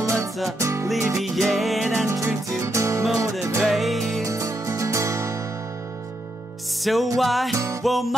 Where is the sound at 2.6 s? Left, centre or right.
Right.